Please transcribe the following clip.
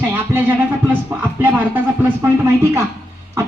आहे. आपल्या जगाचा प्लस, आपल्या भारताचा प्लस पॉईंट माहिती का?